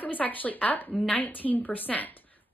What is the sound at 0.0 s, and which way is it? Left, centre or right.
A woman's voice, left.